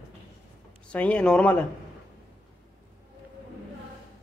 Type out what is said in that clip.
सही है, नॉर्मल है।